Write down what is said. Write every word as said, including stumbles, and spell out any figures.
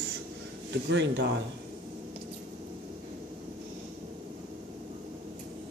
The green dye.